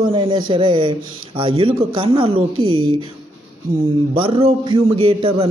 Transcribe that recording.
అయినా సరే ఆ ఎలుక కన్నాల్లోకి బర్రో ఫ్యూమిగేటర్.